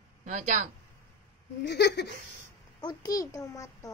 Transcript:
のあちゃん。大きいトマト。